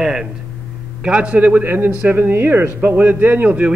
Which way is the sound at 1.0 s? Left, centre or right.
Centre.